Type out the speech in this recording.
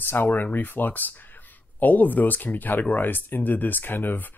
Sour and reflux. All of those can be categorized into this kind of